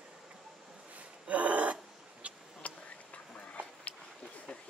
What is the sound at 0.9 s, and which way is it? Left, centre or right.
Gasp, right.